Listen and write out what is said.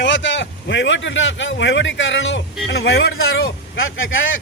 કહેવાતા વહીવટી કારણો અને વહીવટદારો કયા.